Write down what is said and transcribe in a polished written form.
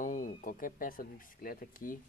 Então, qualquer peça de bicicleta aqui.